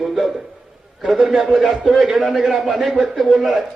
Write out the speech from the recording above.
जाऊ. खरं तर मी आपला जास्त वेळ घेणार नाही, कारण आपण अनेक व्यक्ती बोलणार आहे.